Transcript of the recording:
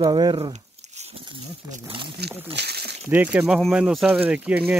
A ver, dice que más o menos sabe de quién es.